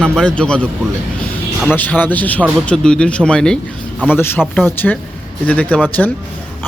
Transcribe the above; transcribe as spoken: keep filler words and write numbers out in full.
নাম্বারে যোগাযোগ করলে। আমরা সারা দেশে সর্বোচ্চ দুই দিন সময় নেই। আমাদের শপটা হচ্ছে এই যে দেখতে পাচ্ছেন।